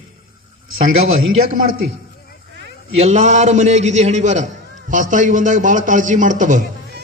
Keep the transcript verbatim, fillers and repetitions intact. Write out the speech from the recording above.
ಸಂಗವ ಹಿಂಗ್ಯಾಕೆ ಮಾಡ್ತಿ? ಎಲ್ಲಾರ ಮನೆಯಾಗಿದೆ ಹಣಿಬಾರ. ಹೊಸ್ತಾಗಿ ಬಂದಾಗ ಭಾಳ ಕಾಳಜಿ ಮಾಡ್ತವ.